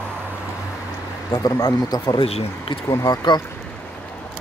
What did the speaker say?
تهضر مع المتفرجين. كي تكون هكاك.